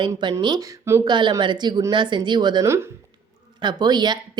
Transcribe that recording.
பண்ணி மூக்கால மறைச்சி குன்னா செஞ்சு ஓதணும். அப்போது ய.